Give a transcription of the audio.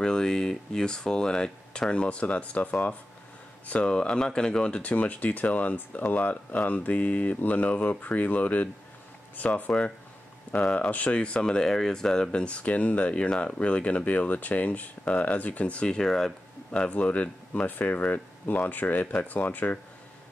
Really useful, and I turn most of that stuff off. So I'm not going to go into too much detail on a lot on the Lenovo preloaded software. I'll show you some of the areas that have been skinned that you're not really going to be able to change. As you can see here, I've loaded my favorite launcher, Apex Launcher.